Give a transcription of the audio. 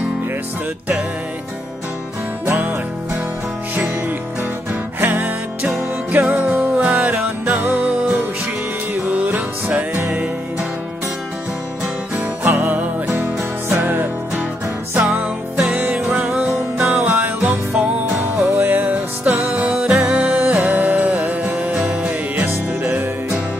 Yesterday, why she had to go, I don't know, she wouldn't say. I said something wrong, now I long for yesterday, yesterday.